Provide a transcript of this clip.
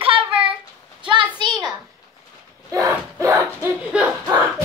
Cover John Cena.